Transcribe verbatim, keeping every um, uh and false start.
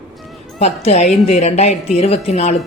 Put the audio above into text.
பத்து ஐந்து ரெண்டாயிரத்தி இருபத்தி நாலு.